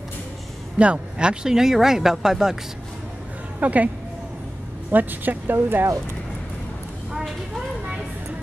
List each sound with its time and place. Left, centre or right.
0.7 s speech: right
3.5 s a woman's voice: right
4.9 s speech: right
7.1 s vehicle: centre